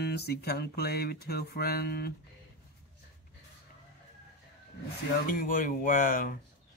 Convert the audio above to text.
She can play with her friend. She are doing very well.